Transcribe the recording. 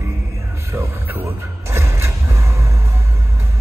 Self-taught.